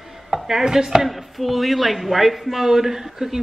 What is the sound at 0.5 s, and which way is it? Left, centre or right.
Speech, centre.